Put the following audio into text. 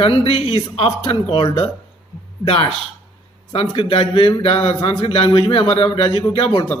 Country is often called dash. Sanskrit language में हमारे राज्य को क्या बोलता था?